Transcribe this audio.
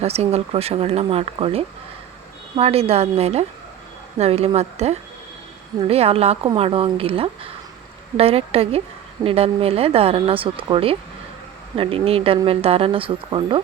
Single ಕ್ರೋಶಗಳನ್ನ ಮಾಡ್ಕೊಳ್ಳಿ. ಮಾಡಿದ್ದಾದಮೇಲೆ ನಾವಿಲ್ಲಿ ಮತ್ತೆ ನೋಡಿ ಯಾವ ಲಾಕು ಮಾಡೋ ಹಂಗಿಲ್ಲ, ಡೈರೆಕ್ಟಾಗಿ ನೀಡಲ್ ಮೇಲೆ ದಾರನ ಸುತ್ಕೊಳ್ಳಿ. ನೋಡಿ, ನೀಡಲ್ ಮೇಲೆ ದಾರನ ಸುತ್ತಕೊಂಡು.